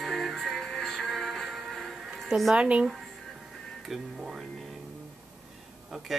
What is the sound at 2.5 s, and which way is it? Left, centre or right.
Speech, centre.